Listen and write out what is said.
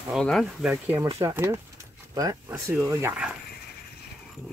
Hold on, bad camera shot here. But let's see what we got.